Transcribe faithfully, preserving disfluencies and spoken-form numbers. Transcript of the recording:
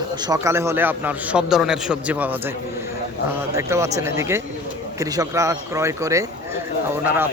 সকালে হলে আপনার সব ধরনের সবজি পাওয়া যায়। আহ, দেখতে পাচ্ছেন এদিকে কৃষকরা ক্রয় করে ওনারা।